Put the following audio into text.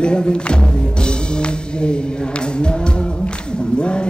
Living for the only thing I know. I'm running.